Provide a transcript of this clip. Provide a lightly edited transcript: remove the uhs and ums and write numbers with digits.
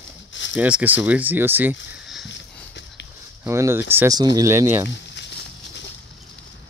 Tienes que subir sí o sí. A menos de que seas un millennial.